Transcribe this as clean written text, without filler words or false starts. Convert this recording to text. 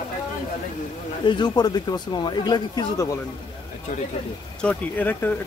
এই যে উপরে দেখতে পাচ্ছি মামা, এগুলাকে কি জুতা বলেন? চটি। চটি। এর একটা।